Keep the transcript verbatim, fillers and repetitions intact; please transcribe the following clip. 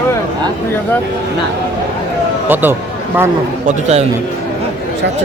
দুই হাজার। কত? বান্ন। কত চাই উনি? সাতশো।